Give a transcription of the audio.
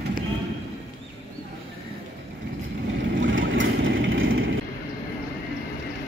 (no speech)